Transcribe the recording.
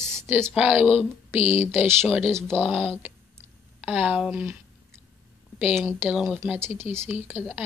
This probably will be the shortest vlog being dealing with my TTC because I